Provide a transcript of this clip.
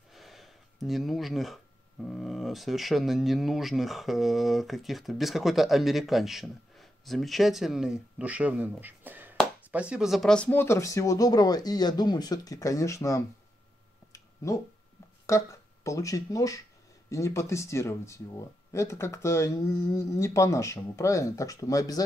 ненужных, совершенно ненужных каких-то, без какой-то американщины. Замечательный душевный нож. Спасибо за просмотр, всего доброго. И я думаю, все-таки, конечно, ну, как получить нож и не потестировать его? Это как-то не по-нашему, правильно? Так что мы обязательно.